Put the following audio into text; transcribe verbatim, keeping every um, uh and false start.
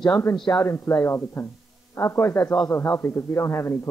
Jump and shout and play all the time. Of course, that's also healthy because we don't have any.